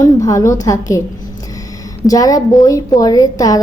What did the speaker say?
ভালো থাকে। যারা বই পড়ে তারা।